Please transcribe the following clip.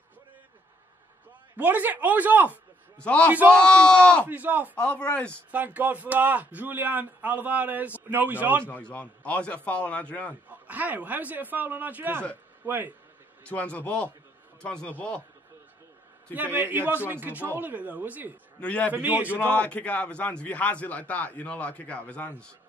What is it? Oh, he's off! It's off! He's off! He's off! He's off! Alvarez! Thank God for that. Julian Alvarez. No, he's on. No, he's on. Oh, is it a foul on Adrian? How? How is it a foul on Adrian? Wait. Two hands on the ball. Two hands on the ball. Yeah, but he wasn't in control of it though, was he? No, yeah, but you're not allowed to kick out of his hands. If he has it like that, you're not allowed to kick out of his hands.